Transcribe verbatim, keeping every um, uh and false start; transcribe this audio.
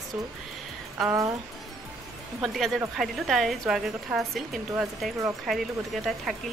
আছোঁ। ভণ্টিক আজি ৰখাই দিলোঁ, তাই যোৱাগৈ কথা আছিল, কিন্তু আজি তাইক ৰখাই দিলোঁ, গতিকে তাই থাকিলে।